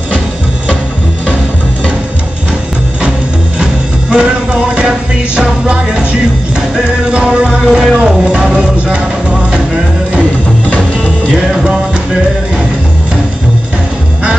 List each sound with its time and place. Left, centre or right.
4.1 s music: right
7.6 s music: centre
8.0 s music: centre
11.3 s music: centre